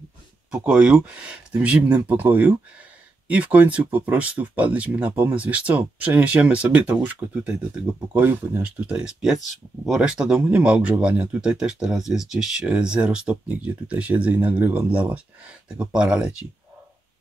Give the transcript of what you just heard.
pokoju, w tym zimnym pokoju. I w końcu po prostu wpadliśmy na pomysł, wiesz co, przeniesiemy sobie to łóżko tutaj do tego pokoju, ponieważ tutaj jest piec, bo reszta domu nie ma ogrzewania. Tutaj też teraz jest gdzieś 0 stopni, gdzie tutaj siedzę i nagrywam dla was. Tego para leci.